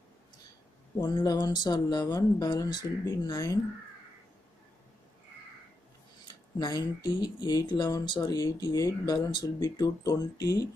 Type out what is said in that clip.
1 elevens are 11, balance will be 9. 90, 8 elevens are 88, balance will be 220.